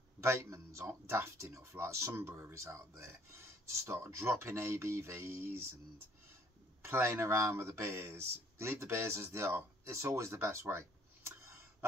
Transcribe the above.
Batemans aren't daft enough, like some breweries out there, to start dropping ABVs and playing around with the beers. Leave the beers as they are. It's always the best way.